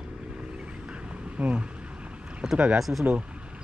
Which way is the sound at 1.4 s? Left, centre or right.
Right.